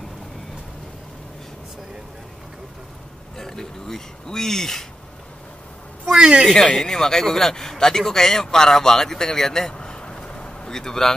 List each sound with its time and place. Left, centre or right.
3.3 s speech: centre
6.0 s a woman's voice: centre
6.5 s a man's voice: centre